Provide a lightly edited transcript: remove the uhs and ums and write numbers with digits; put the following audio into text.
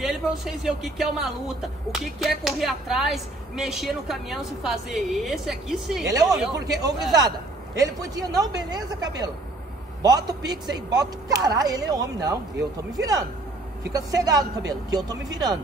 Ele pra vocês verem o que que é uma luta, o que que é correr atrás, mexer no caminhão, se fazer esse aqui sim. Ele é homem, porque, ô gurizada, ele podia, não, beleza, cabelo. Bota o Pix aí, bota o caralho, ele é homem. Não, eu tô me virando. Fica sossegado, cabelo, que eu tô me virando.